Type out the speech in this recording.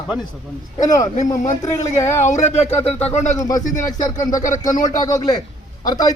ಬನ್ನಿ ಸರ್, ಬನ್ನಿ. ಏನು ನಿಮ್ಮ ಮಂತ್ರಿಗಳಿಗೆ ಅವರೇ ಬೇಕಾದ್ರೆ ತಗೊಂಡೋಗಿ ಮಸೀದಿನಾಗ ಸೇರ್ಕೊಂಡ್ ಬೇಕಾದ್ರೆ ಕನ್ವರ್ಟ್ ಆಗೋಗ್ಲಿ, ಅರ್ಥ ಆಯ್ತಾ?